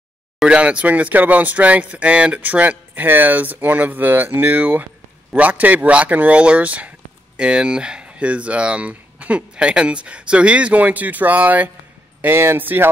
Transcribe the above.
We're down at Swing This Kettlebell and Strength, and Trent has one of the new RockTape Rock and Rollers in his hands. So he's going to try and see how